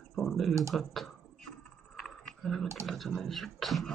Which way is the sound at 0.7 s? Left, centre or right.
Centre.